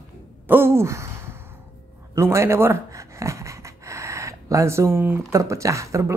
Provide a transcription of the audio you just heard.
Lumayan ya Bor. Langsung terpecah terbelah.